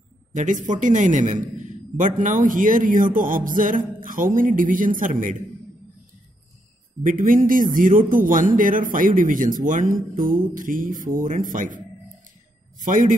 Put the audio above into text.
That is 49 mm. But now here you have to observe how many divisions are made. Between the 0 to 1 there are 5 divisions, 1, 2, 3, 4 and 5. 5.